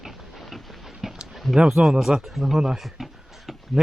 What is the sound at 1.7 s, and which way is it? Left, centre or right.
Speech, centre.